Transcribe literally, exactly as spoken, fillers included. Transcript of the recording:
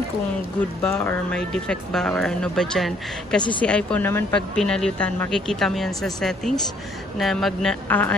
Kung good ba or may defect ba or ano ba dyan. Kasi si iPhone naman, pag pinalitan, makikita mo yan sa settings na mag na,